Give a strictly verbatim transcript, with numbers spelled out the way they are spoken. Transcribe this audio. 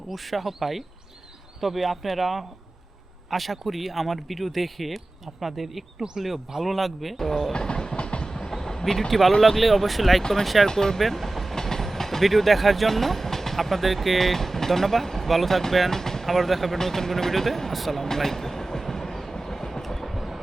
উৎসাহ পাই। তবে আপনারা আশা করি আমার ভিডিও দেখে আপনাদের একটু হলেও ভালো লাগবে। তো ভিডিওটি ভালো লাগলে অবশ্যই like, comment, share করবেন। ভিডিও দেখার জন্য আপনাদেরকে ধন্যবাদ। ভালো থাকবেন, আবার দেখাবেন নতুন কোনো ভিডিওতে। আসসালামু আলাইকুম।